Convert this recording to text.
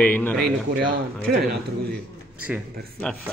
Brain coreano. Ce n'è un altro così. Sì. Perfetto.